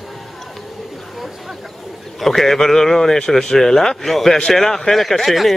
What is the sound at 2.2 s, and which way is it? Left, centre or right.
Speech, centre.